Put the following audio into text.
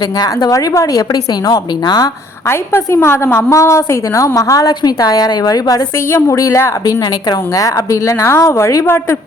அந்த வழிபாடு எப்படி செய்யணும் அப்படின்னா, ஐப்பசி மாதம் அமாவாசை தினம் மகாலட்சுமி தாயாரை வழிபாடு செய்ய முடியல அப்படின்னு நினைக்கிறவங்க, அப்படி இல்லைன்னா வழிபாட்டு